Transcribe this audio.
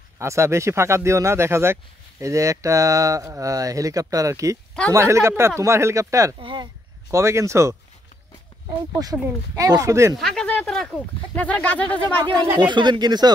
আচ্ছা বেশি ফাঁকা দিও না, দেখা যাক। এই যে একটা হেলিকপ্টার আর কি। তোমার হেলিকপ্টার? তোমার হেলিকপ্টার? হ্যাঁ। কবে কিনছো? এই পরশুদিন। পরশুদিন? ফাঁকা জায়গাতে রাখুক না স্যার, গাছে টাছে বাঁধিয়ে। পরশুদিন কিনেছো?